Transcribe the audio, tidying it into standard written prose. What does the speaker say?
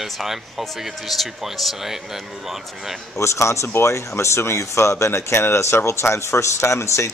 At a time. Hopefully get these 2 points tonight and then move on from there. A Wisconsin boy, I'm assuming you've been to Canada several times. First time in St.